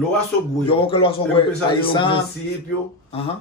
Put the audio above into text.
Lo aso güey. Yo veo que lo aso güey. Empezar de un principio. Ajá.